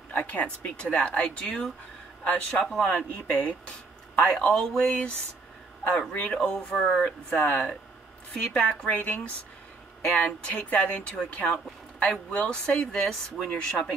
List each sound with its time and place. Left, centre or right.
0.1 s speech: left
10.4 s speech: centre